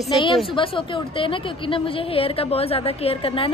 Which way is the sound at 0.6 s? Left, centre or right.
Centre.